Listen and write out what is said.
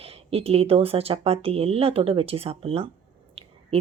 இட்லி, தோசை, சப்பாத்தி எல்லாத்தோடு வச்சு சாப்பிட்லாம்.